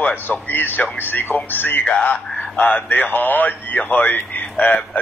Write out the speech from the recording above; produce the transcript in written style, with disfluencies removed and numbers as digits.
係屬於上市公司㗎，啊，你可以去。